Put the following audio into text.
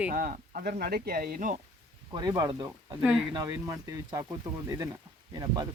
ಅದರ ನಡಕ್ಕೆ ಏನು ಕೊರಿಬಾರ್ದು. ಅಂದ್ರೆ ಈಗ ನಾವ್ ಏನ್ ಮಾಡ್ತೀವಿ, ಚಾಕು ತಗೊಂಡು ಇದನ್ನ ಏನಪ್ಪಾ ಅದು.